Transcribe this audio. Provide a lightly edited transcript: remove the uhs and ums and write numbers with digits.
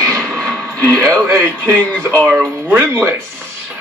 The LA Kings are winless.